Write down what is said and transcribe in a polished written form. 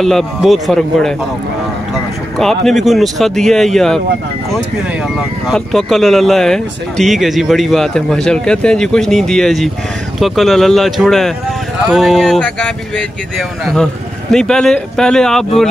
अल्लाह बहुत फ़र्क पड़ा है। आपने भी कोई नुस्खा दिया है या? कोई भी नहीं, अल्लाह तवक्कल अल्लाह है। ठीक है जी, बड़ी बात है माशाअल्लाह। कहते हैं जी कुछ नहीं दिया है जी, तवक्कल अल्लाह छोड़ा है तो। हाँ नहीं, पहले आप।